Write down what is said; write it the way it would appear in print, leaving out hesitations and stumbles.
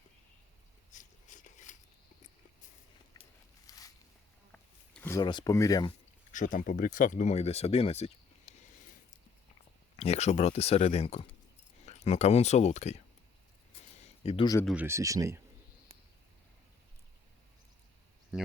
Зараз поміряємо, що там по бріксах, думаю, десь 11. Якщо брати серединку. Ну, кавун солодкий. І дуже-дуже січний.